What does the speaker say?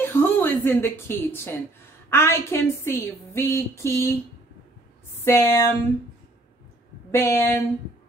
Who is in the kitchen? I can see Vicky, Sam, Ben.